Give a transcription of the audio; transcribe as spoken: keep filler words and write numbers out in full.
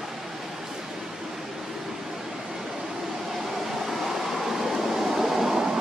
(no speech)